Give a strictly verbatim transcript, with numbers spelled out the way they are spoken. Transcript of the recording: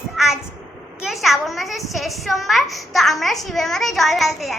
আজকে শ্রাবণ মাসের শেষ সোমবার, তো আমরা শিবের মাথায় জল ঢালতে যাচ্ছি।